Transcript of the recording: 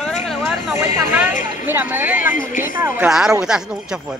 Yo creo que le voy a dar una vuelta más. Mira, me duelen las muñecas. Claro, porque estás haciendo mucha fuerza.